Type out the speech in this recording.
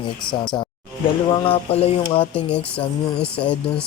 exam. Dalawa nga pala yung ating exam, yung isa ay dun.